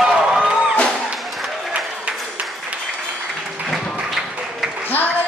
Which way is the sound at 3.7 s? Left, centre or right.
Centre.